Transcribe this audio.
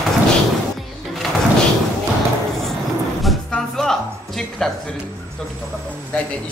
まずスタンスはチックタックする時とかと大体一